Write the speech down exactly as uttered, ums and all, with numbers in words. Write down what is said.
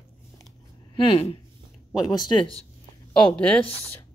Hmm. Wait, what's this? Oh, this?